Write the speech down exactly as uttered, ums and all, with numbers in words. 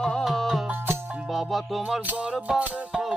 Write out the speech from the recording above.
বাবা তোমার দরবারে সব।